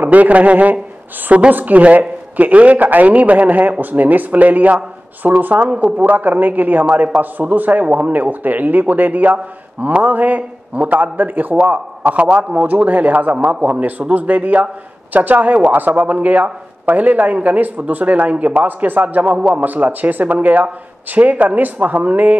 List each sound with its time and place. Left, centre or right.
0.0 s speech: right
19.3 s a man's voice: right
19.6 s speech: right